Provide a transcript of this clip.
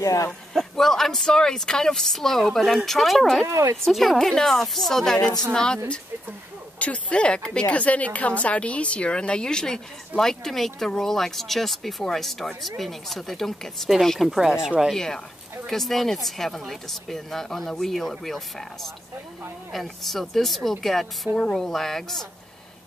Yeah. Well, I'm sorry, it's kind of slow, but I'm trying to thick enough so that it's not too thick, because then it comes out easier. And I usually like to make the rolags just before I start spinning so they don't get smushed. They don't compress, right? Yeah, because then it's heavenly to spin on the wheel real fast. And so this will get 4 rolags.